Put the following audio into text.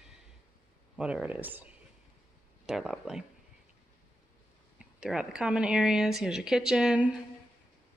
Whatever it is. They're lovely. Throughout the common areas, here's your kitchen.